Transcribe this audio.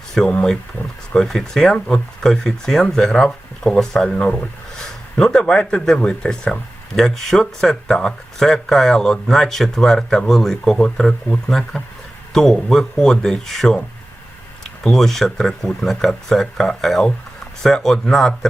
Сьомий пункт. Коефіцієнт зіграв колосальну роль. Ну, давайте дивитися. Якщо це так, ЦКЛ 1 четверта великого трикутника, то виходить, що площа трикутника ЦКЛ це 1